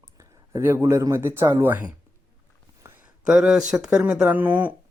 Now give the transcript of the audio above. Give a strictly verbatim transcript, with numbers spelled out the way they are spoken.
रेग्युलरमध्ये चालू आहे. तर शेतकरी मित्रांनो.